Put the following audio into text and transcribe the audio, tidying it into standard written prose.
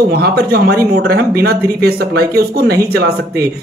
तो वहां पर जो हमारी मोटर है हम बिना three phase supply के उसको नहीं चला सकते।